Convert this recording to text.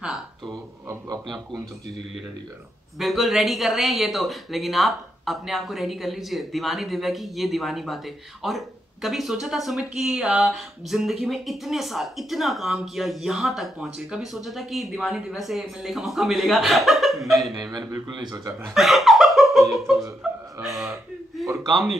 हाँ, तो अब अपने आप को उन सब चीज़ों के लिए रेडी कर रहा हूँ। बिल्कुल रेडी कर रहे हैं ये तो, लेकिन आप अपने आप को रेडी कर लीजिए दीवानी दिव्या की ये दीवानी बातें। और कभी सोचा था सुमित की जिंदगी में इतने साल इतना काम किया, यहाँ तक पहुंचे, कभी सोचा था कि दीवानी दिव्या से मिलने का मौका मिलेगा? नहीं, मैंने बिल्कुल नहीं सोचा था। ये तो और काम नहीं।